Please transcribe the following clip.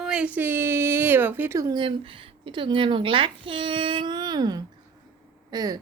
ไม่ชีบอกพี่ถุงเงิน พี่ถุงเงินบอกรักเฮง เออ